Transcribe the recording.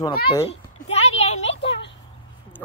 You wanna play? Daddy, I made that.